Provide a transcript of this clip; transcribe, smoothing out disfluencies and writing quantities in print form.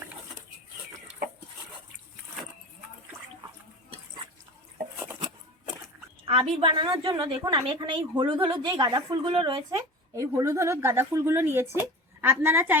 আবির বানানোর জন্য দেখুন আমি এখানে এই হলুদ হলুদ যে গাঁদা ফুলগুলো রয়েছে, এই হলুদ হলুদ গাঁদা ফুলগুলো নিয়েছি। আপনারা চাইলে।